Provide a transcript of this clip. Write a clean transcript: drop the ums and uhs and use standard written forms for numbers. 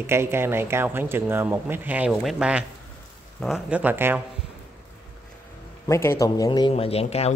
Cây cây này cao khoảng chừng 1m2, 1m3. Đó, rất là cao. Mấy cây tùng vạn niên mà dạng cao.